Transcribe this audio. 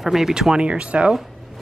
For maybe 20 or so.